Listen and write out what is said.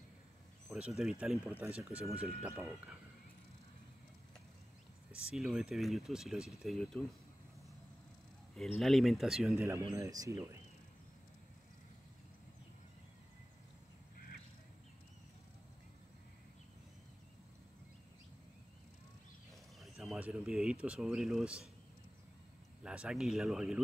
Por eso es de vital importancia que usemos el tapaboca. Siloé TV en YouTube, Siloé City TV en YouTube. En la alimentación de la mona de Siloé. Ahorita vamos a hacer un videito sobre las águilas, los aguiluchos.